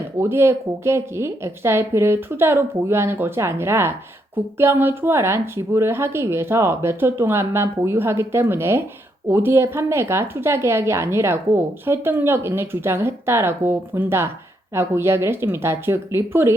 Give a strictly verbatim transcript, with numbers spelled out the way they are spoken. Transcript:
오디의 고객이 엑스알피를 투자로 보유하는 것이 아니라 국경을 초월한 지불을 하기 위해서 몇 초 동안만 보유하기 때문에 오디의 판매가 투자 계약이 아니라고 설득력 있는 주장을 했다라고 본다라고 이야기를 했습니다. 즉 리플이